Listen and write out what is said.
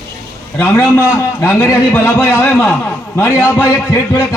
રામ રામ માં, ડાંગરિયાથી ભલાભાઈ આવે માં. મારી આ ભાઈ એક શેઠ જોડે.